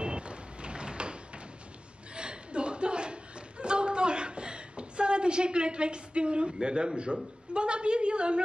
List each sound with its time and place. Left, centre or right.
0.0 s vehicle: right
2.1 s a sound: right
7.1 s a woman's voice: right